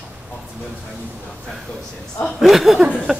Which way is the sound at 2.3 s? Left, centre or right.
Centre.